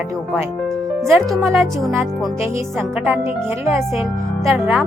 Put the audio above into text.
उपाय. जर तुम्हाला जीवनात कोणत्याही संकटांनी घेरले असेल तर राम.